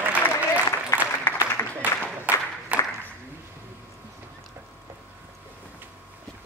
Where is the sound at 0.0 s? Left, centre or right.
Right.